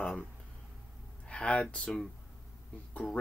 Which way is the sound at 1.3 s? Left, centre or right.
Centre.